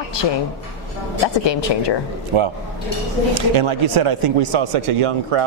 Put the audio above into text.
Blockchain, that's a game changer. Wow. And like you said, I think we saw such a young crowd.